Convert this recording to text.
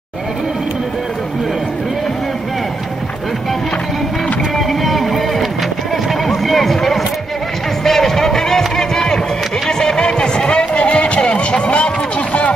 Дорогие жители города Кирова, приветствуем вас! Эстафета Олимпийского огня в городе. Спасибо, что вы здесь, что вы сегодня вышли с нами, что вы приветствуете их. И не забудьте, сегодня вечером в 16 часов.